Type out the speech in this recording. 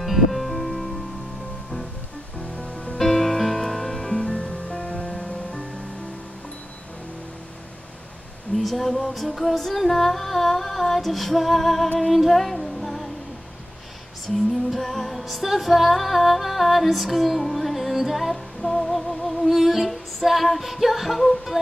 Lisa walks across the night to find her light, singing past the fight in school and at home. Lisa, you're hopeless.